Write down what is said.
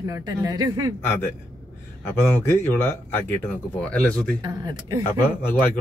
എല്ലാരും. അതെ, അപ്പൊ നമുക്ക് ഇവിടെ ആക്കിയിട്ട് നമുക്ക് പോവാം അല്ലേ ശ്രുതി? അപ്പൊ നമുക്ക് ബാക്കി.